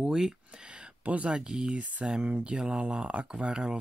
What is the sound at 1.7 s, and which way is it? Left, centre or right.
Speech, right.